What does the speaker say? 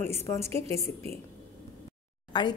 Sponge cake recipe. আর এই